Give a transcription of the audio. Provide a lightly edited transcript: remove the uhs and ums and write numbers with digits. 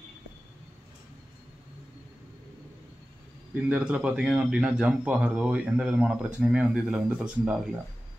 இந்த இடத்துல பார்த்தீங்க அப்படின்னா ஜம்ப் ஆகிறதோ எந்த விதமான பிரச்சனையுமே வந்து இதில் வந்து ப்ரெசென்ட் ஆகலை.